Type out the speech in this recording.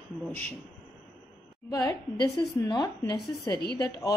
motion. But this is not necessary that all